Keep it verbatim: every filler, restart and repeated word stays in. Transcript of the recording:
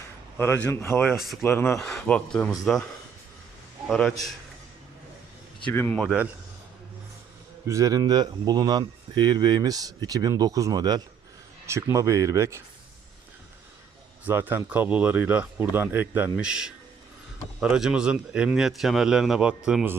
Aracın hava yastıklarına baktığımızda araç iki bin model. Üzerinde bulunan airbag'imiz iki bin dokuz model. Çıkma bir airbag. Zaten kablolarıyla buradan eklenmiş. Aracımızın emniyet kemerlerine baktığımızda